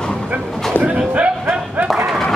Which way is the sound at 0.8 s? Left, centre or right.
Right.